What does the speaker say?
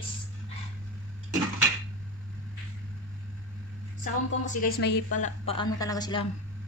Sa Hong Kong kasi guys, may paano talaga sila.